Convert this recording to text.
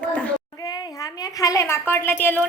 अगे, ह्या मी खाल्लंय, माका वाटलं ते लोणी.